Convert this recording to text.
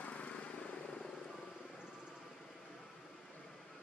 (no speech)